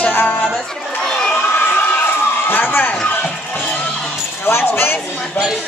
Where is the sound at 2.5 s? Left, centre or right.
Left.